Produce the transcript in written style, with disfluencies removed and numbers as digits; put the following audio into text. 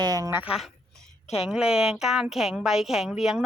งนะคะ แข็งแรงก้านแข็งใบแข็งเลี้ยง